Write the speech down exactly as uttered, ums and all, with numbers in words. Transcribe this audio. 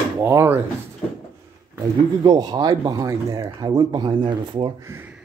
Forest. Like, you could go hide behind there. I went behind there before.